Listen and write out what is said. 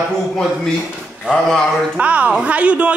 Prove points to me. I'm already 20. Oh, how you doing?